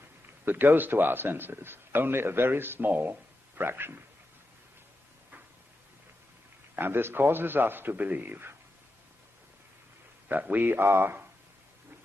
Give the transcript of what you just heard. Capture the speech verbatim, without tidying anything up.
that goes to our senses, only a very small fraction. And this causes us to believe that we are